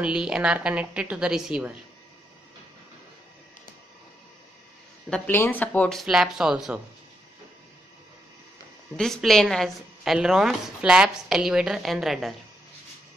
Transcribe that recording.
Only and are connected to the receiver. The plane supports flaps also. This plane has ailerons, flaps, elevator and rudder.